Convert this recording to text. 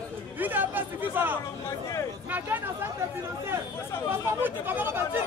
UDPS viva! Nakei na centre financier, papa, mutuka moko batiki.